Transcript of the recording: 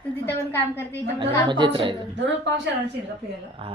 तू तिथं पण काम करते, इथं पण काम आणि मजेत करते. राहायचं. दररोज पावसाळा आणशील का पियाला?